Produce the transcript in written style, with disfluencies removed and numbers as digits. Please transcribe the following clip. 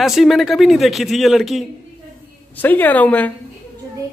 ऐसी मैंने कभी नहीं देखी थी ये लड़की, सही कह रहा हूँ मैं।